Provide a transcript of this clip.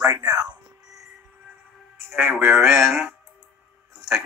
Right now. Okay, we're in. It'll take